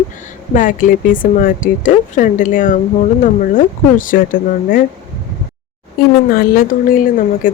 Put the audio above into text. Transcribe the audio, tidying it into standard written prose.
ബാക്കിലെ പീസ് മാറ്റിയിട്ട് ഫ്രണ്ടിലെ ആം ഹോൾ നമ്മൾ കുഴിച്ചു വെട്ടുന്നുണ്ട്. ഇനി നല്ല തുണിയിൽ നമുക്ക്.